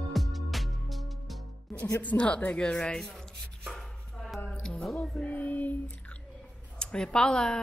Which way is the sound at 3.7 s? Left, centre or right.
Centre.